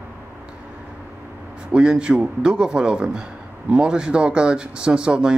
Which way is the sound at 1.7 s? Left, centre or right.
Centre.